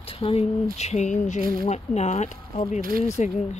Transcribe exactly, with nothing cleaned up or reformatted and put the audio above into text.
Time change and whatnot, I'll be losing.